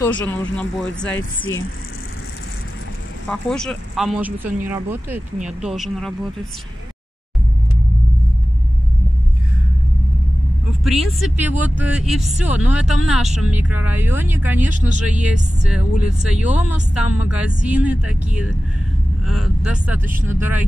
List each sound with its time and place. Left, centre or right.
0.2 s speech: centre
1.1 s speech: left
3.3 s speech: centre
10.8 s speech: centre